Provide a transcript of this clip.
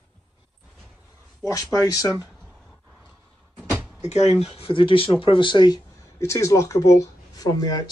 Wash basin, again for the additional privacy, it is lockable from the